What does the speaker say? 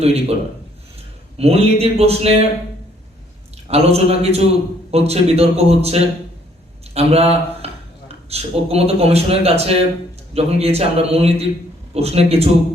তৈরি করার। মূলনীতির প্রশ্নে আলোচনা কিছু হচ্ছে, বিতর্ক হচ্ছে। আমরা ঐক্যমত্য কমিশনের কাছে যখন গিয়েছি, আমরা মূলনীতির প্রশ্নে কিছু